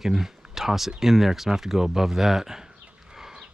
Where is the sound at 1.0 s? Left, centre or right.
Centre.